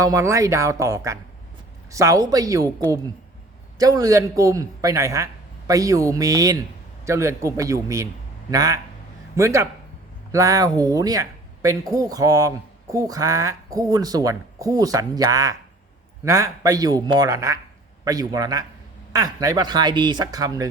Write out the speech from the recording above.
เรามาไล่ดาวต่อกัน เสาไปอยู่กลุ่ม เจ้าเรือนกลุ่มไปไหนฮะ ไปอยู่มีน เจ้าเรือนกลุ่มไปอยู่มีนนะ เหมือนกับราหูเนี่ยเป็นคู่ครอง คู่ค้า คู่หุ้นส่วน คู่สัญญา นะ ไปอยู่มรณะ ไปอยู่มรณะอ่ะไหนมาทายดีสักคำหนึ่ง